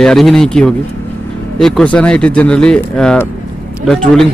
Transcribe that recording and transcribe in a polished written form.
तैयारी ही नहीं की होगी। एक क्वेश्चन है, it is generally that ruling।